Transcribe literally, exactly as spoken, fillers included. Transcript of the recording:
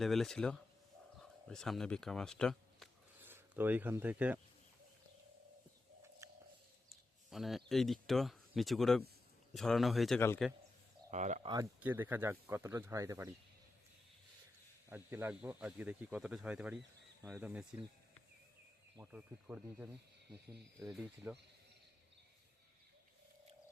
লেভেলে ছিল ওই সামনে বিকা মাছটা। তো এইখান থেকে মানে এই দিকটা নিচু করে ঝরানো হয়েছে কালকে। আর আজকে দেখা যাক কতটা ঝরাইতে পারি। আজকে লাগবো, আজকে দেখি কতটা ঝরাইতে পারি। হয়তো machine motor fit করে দিয়েছি আমি, মেশিন রেডি ছিল।